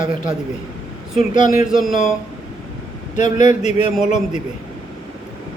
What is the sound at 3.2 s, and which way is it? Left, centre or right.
Speech, left.